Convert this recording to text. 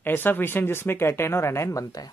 ऐसा फिशन जिसमें कैटायन और एनायन बनता है।